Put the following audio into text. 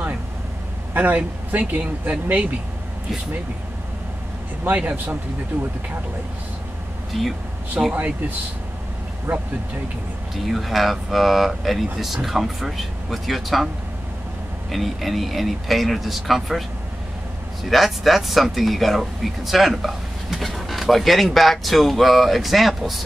And I'm thinking that maybe, just maybe, it might have something to do with the catalase. So I disrupted taking it. Do you have any discomfort with your tongue? Any pain or discomfort? See, that's something you got to be concerned about. But getting back to examples.